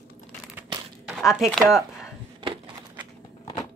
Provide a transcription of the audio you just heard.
I picked up.